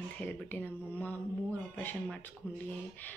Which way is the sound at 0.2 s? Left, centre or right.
Left.